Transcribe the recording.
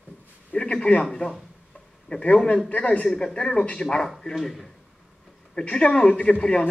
이렇게 풀이합니다. 배우면 때가 있으니까 때를 놓치지 마라 이런 얘기예요. 주장은 어떻게 풀이하냐?